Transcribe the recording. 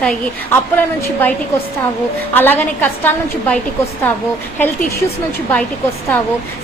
అప్పుల నుంచి బయటికి వస్తావు, అలాగనే కష్టాల నుంచి బయటికి వస్తావు, హెల్త్ ఇష్యూస్ నుంచి బయటికి వస్తావు.